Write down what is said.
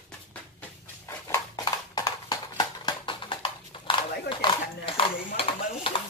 Bảy có chai sành chai rượu mới uống.